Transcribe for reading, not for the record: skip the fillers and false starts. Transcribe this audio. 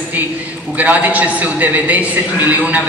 Ugradit će se u 90 milijuna.